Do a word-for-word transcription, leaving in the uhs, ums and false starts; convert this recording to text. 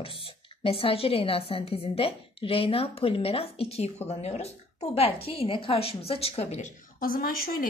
Mesajcı R N A sentezinde R N A polimeraz ikiyi kullanıyoruz. Bu belki yine karşımıza çıkabilir. O zaman şöyle